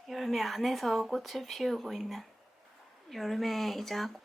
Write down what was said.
열매 안에서 꽃을 피우고 있는 여름에 이자.